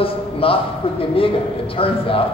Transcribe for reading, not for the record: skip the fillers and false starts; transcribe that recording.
Not for the Amiga, it turns out.